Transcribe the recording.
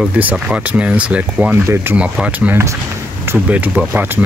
Of these apartments, like one bedroom apartment, two bedroom apartment.